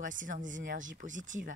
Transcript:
Rester dans des énergies positives.